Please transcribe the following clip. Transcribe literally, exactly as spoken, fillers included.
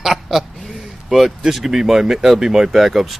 But this is gonna be my, that'll be my backup.